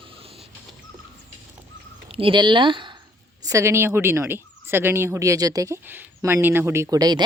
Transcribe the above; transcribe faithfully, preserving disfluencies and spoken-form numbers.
ಇದೆಲ್ಲ ಸಗಣಿಯ ಹುಡಿ ನೋಡಿ. ಸಗಣಿಯ ಹುಡಿಯ ಜೊತೆಗೆ ಮಣ್ಣಿನ ಹುಡಿ ಕೂಡ ಇದೆ.